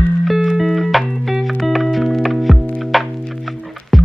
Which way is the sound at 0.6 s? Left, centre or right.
Centre.